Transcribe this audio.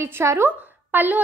ఇచ్చారు. పళ్ళు.